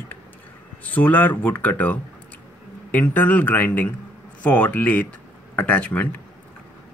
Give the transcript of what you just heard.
Solar woodcutter, internal grinding for lathe attachment.